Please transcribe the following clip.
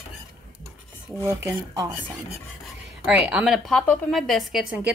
It's looking awesome. All right, I'm gonna pop open my biscuits and get